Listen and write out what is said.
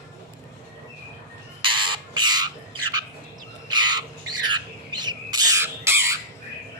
(no speech)